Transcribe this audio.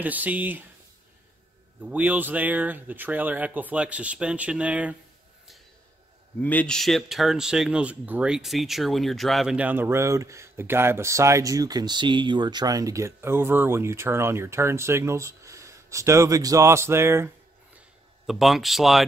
To see the wheels there, the trailer Equiflex suspension there. Midship turn signals, great feature when you're driving down the road. The guy beside you can see you are trying to get over when you turn on your turn signals. Stove exhaust there. The bunk slide.